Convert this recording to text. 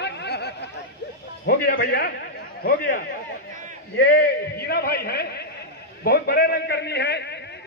हो गया भैया, हो गया। ये हीरा भाई है, बहुत बड़े रंगकर्मी है।